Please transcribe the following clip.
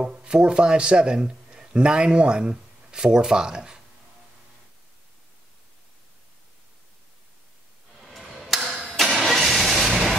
457-9145.